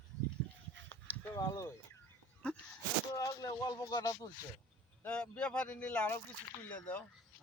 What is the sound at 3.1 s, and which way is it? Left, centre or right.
Speech, left.